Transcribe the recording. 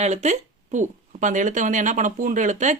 எழுத்து பூ. அப்போ அந்த எழுத்தை வந்து என்ன பண்ண, பூன்ற எழுத்தை.